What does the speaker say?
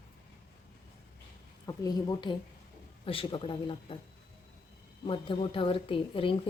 आपली ही बोटे अशी पकडावी लागतात. मध्यबोटावरती रिंग.